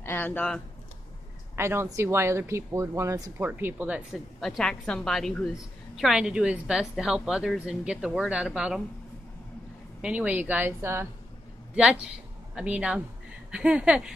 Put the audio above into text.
And I don't see why other people would want to support people that attack somebody who's trying to do his best to help others and get the word out about them. Anyway, you guys,